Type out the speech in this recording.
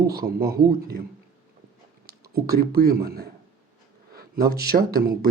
Духом могутнім укріпи мене, навчатиму.